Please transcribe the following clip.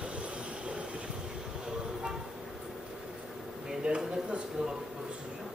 Maillerde ne kadar sıklıkla bakıyorsunuz hocam?